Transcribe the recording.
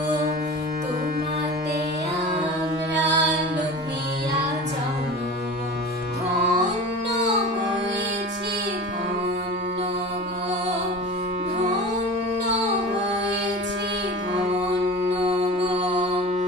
তোমাতে আমরা লোভিয়া জন্ম, ধন্য হয়েছি ধন্য গো, ধন্য হয়েছি ধন্য গো।